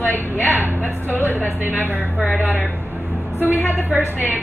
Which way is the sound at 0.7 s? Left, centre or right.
Left.